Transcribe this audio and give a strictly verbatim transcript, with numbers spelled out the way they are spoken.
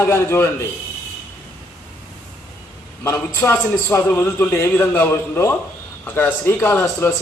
కానీ చూడండి, మనం ఉచ్ఛ్వాస నిశ్వాసాలు వదులుతుంటే ఏ విధంగా అవుతుందో అక్కడ శ్రీకాళహస్తిలో.